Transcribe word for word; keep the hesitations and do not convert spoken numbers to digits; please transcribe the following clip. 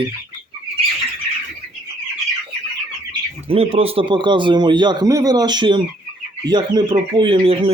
Ми просто показуємо, як ми вирощуємо, як ми пропоюємо, як ми.